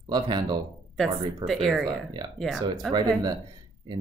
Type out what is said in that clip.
Love handle artery That's the area. perforator flap. Yeah. So it's right in the